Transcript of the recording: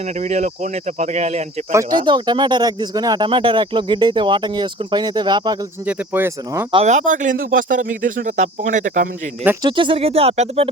నిన్నటి వీడియోలో కోడిని అయితే పదగాలి అని చెప్పాను. ఫస్ట్ అయితే ఒక టమాటా ర్యాక్ తీసుకుని ఆ టమాటా ర్యాక్ లో గిడ్డ అయితే వాటంగా చేసుకుని పైన అయితే వేపాకులు చించి అయితే పోయేసాను. ఆ వేపాకులు ఎందుకు పోస్తారో మీకు తెలిసి తప్పకుండా అయితే కామెంట్ చేయండి. నెక్స్ట్ వచ్చేసరికి అయితే ఆ పెద్ద పెద్ద.